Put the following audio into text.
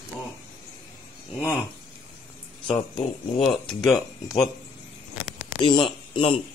Nah, 1, 2, 3, 4, 5, 6.